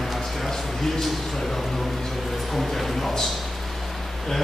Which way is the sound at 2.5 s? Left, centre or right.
Centre.